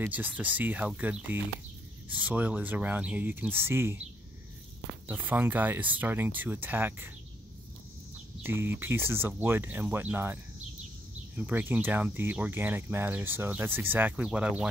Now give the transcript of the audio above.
Just to see how good the soil is around here. You can see the fungi is starting to attack the pieces of wood and whatnot and breaking down the organic matter. So that's exactly what I wanted.